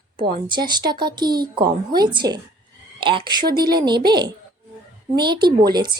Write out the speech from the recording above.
50 টাকা কি কম হয়েছে? 100 দিলে নেবে? মেয়েটি বলেছে।